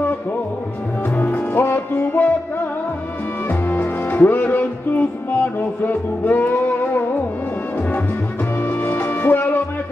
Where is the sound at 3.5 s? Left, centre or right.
Left.